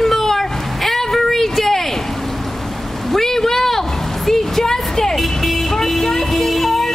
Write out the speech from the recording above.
More every day. We will see justice for Justin.